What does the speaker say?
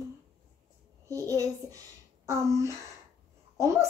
He is almost